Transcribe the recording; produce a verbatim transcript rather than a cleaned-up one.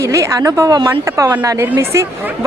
ಇಲ್ಲಿ ಅನುಭವ ಮಂಟಪವನ್ನು ನಿರ್ಮಿಸಿ.